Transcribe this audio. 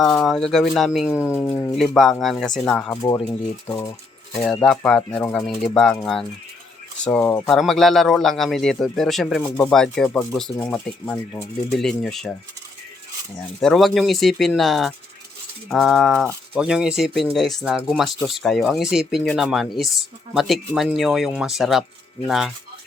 Gagawin naming libangan kasi nakaka-boring dito. Kaya dapat meron kaming libangan. So, parang maglalaro lang kami dito. Pero syempre magbabayad kayo pag gusto nyong matikman to. Bibilhin nyo siya. Ayan. Pero wag nyong isipin guys na gumastos kayo. Ang isipin nyo naman is matikman nyo yung masarap na.